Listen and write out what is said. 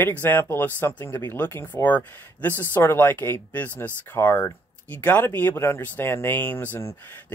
Great example of something to be looking for. This is sort of like a business card. You got to be able to understand names and the